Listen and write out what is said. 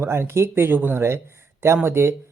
आणखी एक page open होणार आहे. त्यामध्ये.